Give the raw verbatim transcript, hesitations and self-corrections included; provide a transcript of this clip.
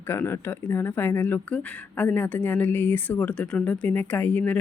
ആണ് കേട്ടോ. ഇതാണ് ഫൈനൽ ലുക്ക്. അതിനകത്ത് ഞാൻ ലേസ് കൊടുത്തിട്ടുണ്ട്. പിന്നെ കയ്യിൽ നിന്നൊരു.